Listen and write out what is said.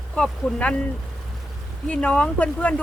ขอบคุณอันพี่น้องเพื่อนๆ